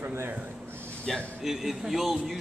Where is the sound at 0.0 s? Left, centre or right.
Right.